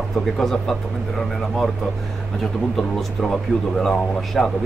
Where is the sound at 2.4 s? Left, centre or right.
Centre.